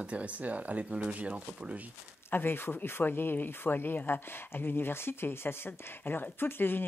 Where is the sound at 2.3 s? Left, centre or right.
Left.